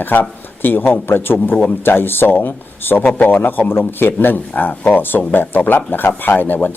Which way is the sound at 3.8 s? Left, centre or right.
Left.